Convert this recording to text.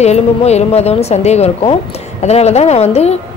எலும்புமோ எலும்பாதோன்னு சந்தேகம் இருக்கும். அதனால தான் நான் வந்து